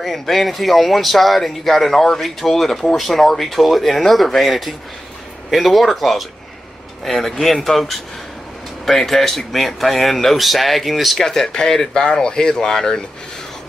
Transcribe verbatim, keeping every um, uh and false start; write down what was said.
And vanity on one side, and you got an R V toilet, a porcelain R V toilet, and another vanity in the water closet. And again, folks, fantastic vent fan, no sagging. This got that padded vinyl headliner, and